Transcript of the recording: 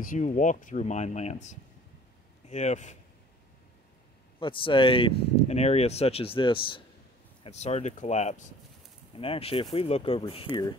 As you walk through Minelands, if, let's say, an area such as this had started to collapse, and actually if we look over here,